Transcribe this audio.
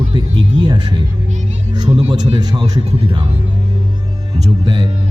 করতে এগিয়ে আসে 16 বছরের সাহসী ক্ষুদিরাম। যোগ দেয়।